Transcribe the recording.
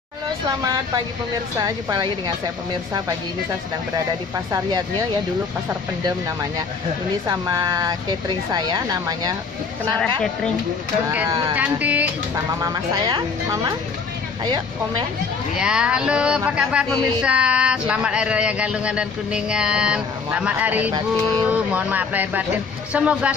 Halo, selamat pagi pemirsa. Jumpa lagi dengan saya pemirsa. Pagi ini saya sedang berada di Pasar Yadnya ya, dulu Pasar Pendem namanya. Ini sama catering saya namanya, kenalkan? Catering. Nah, cantik. Sama mama saya, Mama. Ayo komen. Ya, halo, apa kabar pemirsa? Selamat Hari Raya Galungan dan Kuningan. Selamat Hari Ibu. Mohon maaf lahir batin. Semoga